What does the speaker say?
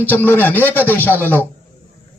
ప్రపంచంలోని అనేక దేశాలలో.